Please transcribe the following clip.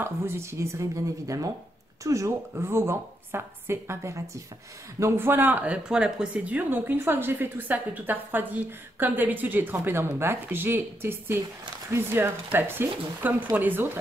Vous utiliserez bien évidemment toujours vos gants, ça c'est impératif. Donc voilà pour la procédure. Donc une fois que j'ai fait tout ça, que tout a refroidi, comme d'habitude j'ai trempé dans mon bac, j'ai testé plusieurs papiers, donc comme pour les autres.